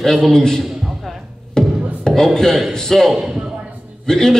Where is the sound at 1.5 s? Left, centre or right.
Centre.